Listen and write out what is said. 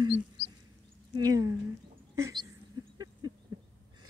Yeah.